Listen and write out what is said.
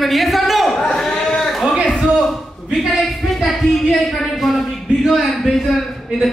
Yes or no? Okay, so we can expect that TVI Connect gonna be bigger and better in the